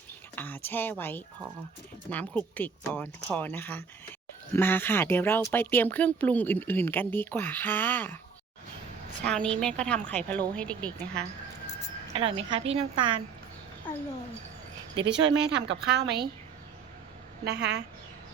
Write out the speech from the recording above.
แช่ไว้พอน้ำคลุกคลิกพอนะคะ มาค่ะ เดี๋ยวเราไปเตรียมเครื่องปรุงอื่น ๆ กันดีกว่าค่ะ เช้านี้แม่ก็ทำไข่พะโล้ให้เด็ก ๆนะคะ อร่อยไหมคะพี่น้ำตาล อร่อย เดี๋ยวไปช่วยแม่ทำกับข้าวไหมนะคะ